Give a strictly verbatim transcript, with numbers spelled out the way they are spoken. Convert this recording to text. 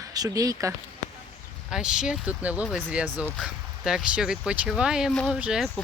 Шубейка. А ще тут не ловить зв'язок. Так що відпочиваємо вже по.